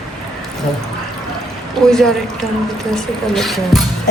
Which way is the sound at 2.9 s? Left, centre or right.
Centre.